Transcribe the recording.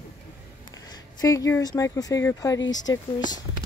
Figures, microfigure, putty, stickers.